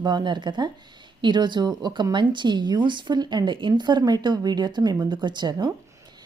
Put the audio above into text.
బాగున్నారు కదా? ఈరోజు ఒక మంచి useful and informative వీడియోతో మీ ముందుకు వచ్చాను.